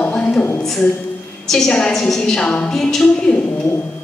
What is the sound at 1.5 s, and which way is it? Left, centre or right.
A woman's voice, centre.